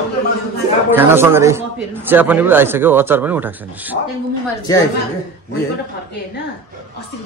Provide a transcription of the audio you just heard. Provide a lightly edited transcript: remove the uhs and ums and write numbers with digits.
खाना सकेर चिया पनि आइसक्यो, अचार पनि उठाएको छैन। चिया आइसक्यो। फर्के होइन। अस्ति।